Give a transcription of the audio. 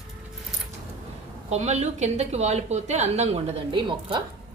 కొమ్మలు కిందకి వాలిపోతే అందంగా ఉండదండి మొక్క.